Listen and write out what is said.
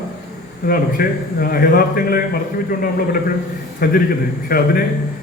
ഇതാണ്. പക്ഷേ യാഥാർത്ഥ്യങ്ങളെ മറച്ചു വെച്ചുകൊണ്ട് നമ്മൾ പലപ്പോഴും സഞ്ചരിക്കുന്നത്. പക്ഷെ അതിനെ